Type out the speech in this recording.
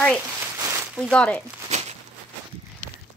Alright, we got it.